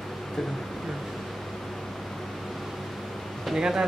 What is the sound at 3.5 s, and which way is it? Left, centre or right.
Speech, centre.